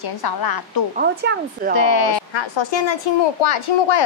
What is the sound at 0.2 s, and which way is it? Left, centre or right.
Speech, left.